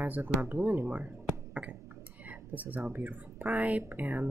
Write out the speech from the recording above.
Is it not blue anymore? Okay, this is our beautiful pipe, and